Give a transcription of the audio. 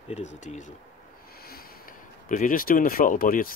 It is a diesel. But if you're just doing the throttle body, it's